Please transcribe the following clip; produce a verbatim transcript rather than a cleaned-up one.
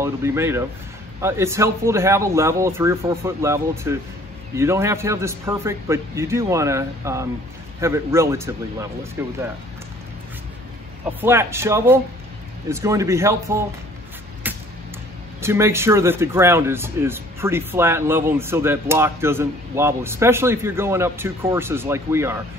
It'll be made of. Uh, it's helpful to have a level, three or four foot level to, you don't have to have this perfect, but you do wanna um, have it relatively level. Let's go with that. A flat shovel is going to be helpful to make sure that the ground is, is pretty flat and level, and so that block doesn't wobble, especially if you're going up two courses like we are.